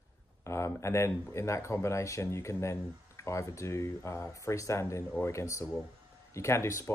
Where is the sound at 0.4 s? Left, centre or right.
Left.